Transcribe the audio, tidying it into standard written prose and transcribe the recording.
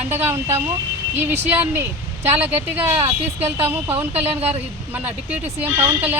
అండగా ఉంటాము. ఈ విషయాన్ని చాలా గట్టిగా తీసుకెళ్తాము. పవన్ కళ్యాణ్ గారు, మన డిప్యూటీ సీఎం పవన్ కళ్యాణ్.